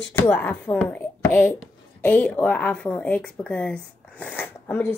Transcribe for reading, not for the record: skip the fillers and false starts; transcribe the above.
To an iPhone 8 or iPhone X because I'm gonna just.